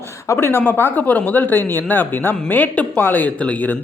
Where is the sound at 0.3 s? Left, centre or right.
Left.